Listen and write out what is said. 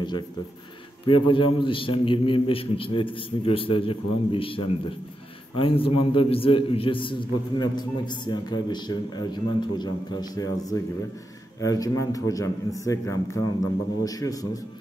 Bu yapacağımız işlem 20-25 gün içinde etkisini gösterecek olan bir işlemdir. Aynı zamanda bize ücretsiz bakım yaptırmak isteyen kardeşlerim, Ercüment Hocam karşıda yazdığı gibi Ercüment Hocam Instagram kanalından bana ulaşıyorsunuz.